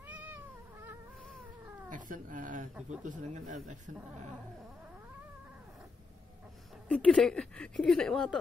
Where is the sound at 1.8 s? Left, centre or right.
Right.